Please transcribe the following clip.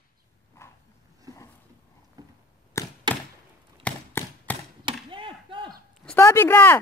Стоп, игра!